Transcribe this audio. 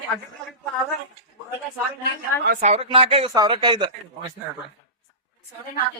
1000ಕ್ಕೆ 4, ಇವು 1000ಕ್ಕೆ 5 ಸ್ನೇಹಿತರೆ.